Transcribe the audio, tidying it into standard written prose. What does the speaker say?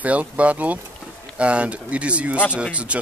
Feldbottle, and it is used to just